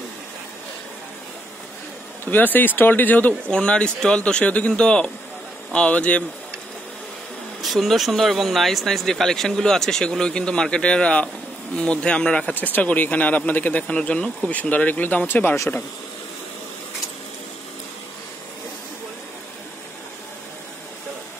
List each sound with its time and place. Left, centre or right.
2.3 s speech: left
7.6 s speech: centre; by 15.5 s left